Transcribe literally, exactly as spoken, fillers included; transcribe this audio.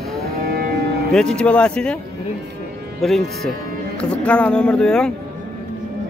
Nechinchi bolasi edi? Birinchisi. Birinchisi. Qiziqqan nomerni bering.